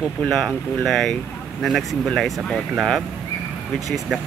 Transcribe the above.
Pula ang kulay na nagsymbolize about love, which is the